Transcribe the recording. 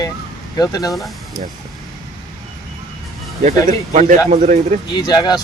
ಹೇಳ್ತೇನೆ ಅದನ್ನ. S, ಎಷ್ಟಿದ್ರಿ fund? ಎಷ್ಟು ಮಂಜೂರಾಗಿದ್ರಿ? ಈ ಜಾಗ.